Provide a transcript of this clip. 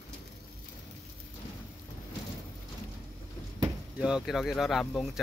Ya kira-kira rampung.